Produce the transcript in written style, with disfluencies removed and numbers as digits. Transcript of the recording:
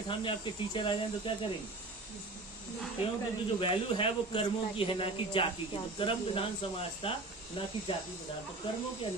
सामने आपके टीचर आ जाए तो क्या करेंगे? क्यों? क्योंकि जो वैल्यू है वो कर्मों की है, ना कि जाति की। तो कर्म प्रधान समाज था, ना कि जाति प्रधान। तो कर्मों के।